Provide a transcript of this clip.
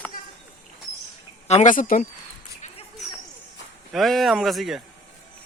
আম গাছের তন, এই আম গাছে গে।